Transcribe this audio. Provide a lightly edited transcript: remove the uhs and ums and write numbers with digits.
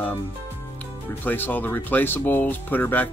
Replace all the replaceables, put her back